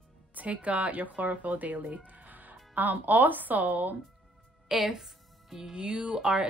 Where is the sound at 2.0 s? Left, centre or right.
Right.